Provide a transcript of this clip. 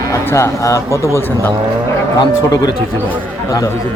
আচ্ছা, কত বলছেন দাম? দাম ছোট করে চেয়েছি ভাই, দাম চেয়েছি।